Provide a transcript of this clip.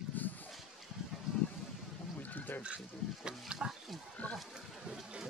Muito.